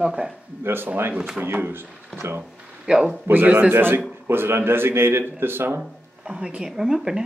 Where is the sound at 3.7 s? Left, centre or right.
Right.